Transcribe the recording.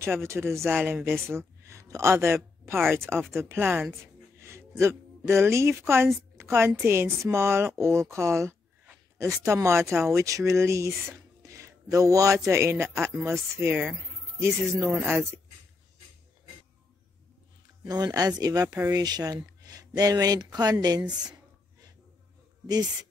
Travel to the xylem vessel to other parts of the plant. The leaf contains small hole called the stomata, which release the water in the atmosphere. This is known as evaporation. Then when it condenses, this